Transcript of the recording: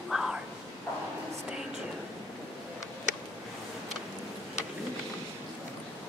My heart. Stay tuned.